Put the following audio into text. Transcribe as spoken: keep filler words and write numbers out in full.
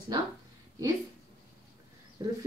Is.